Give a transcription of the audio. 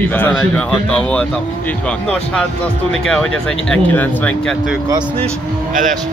Az E46-tal voltam. Így van. Nos, hát azt tudni kell, hogy ez egy E92 kasznis, LS.